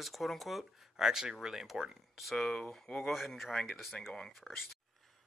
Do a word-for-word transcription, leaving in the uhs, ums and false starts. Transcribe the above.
Quote unquote, are actually really important. So we'll go ahead and try and get this thing going first.